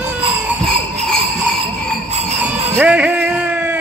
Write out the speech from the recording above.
Hey, hey!